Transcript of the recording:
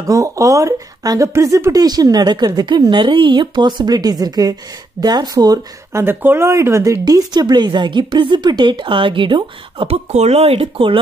R அங்கே precipitation நடக்கிறதுக்கு நிறைய பாசிபிலிட்டிஸ் இருக்கு. தேர்ஃபோர் அந்த கொலாய்டு வந்து டீஸ்டபிளைஸ் ஆகி பிரிசிபிடேட் ஆகிடும். அப்போ கொலாய்டு.